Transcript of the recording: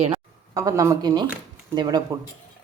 അപ്പം നമുക്കിനി ഇതിവിടെ.